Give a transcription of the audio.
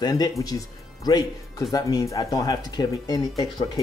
It, which is great because that means I don't have to carry any extra